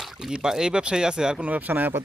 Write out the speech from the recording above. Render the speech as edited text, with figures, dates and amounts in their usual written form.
এই ব্যবসায়ী আছে, আর কোনো ব্যবসা নাই আপাতত।